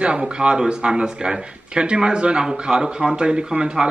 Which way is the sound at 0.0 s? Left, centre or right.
Right.